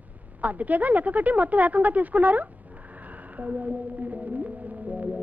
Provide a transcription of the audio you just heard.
అందుకేగా లెక్క కట్టి మొత్తం ఏకంగా తీసుకున్నారు.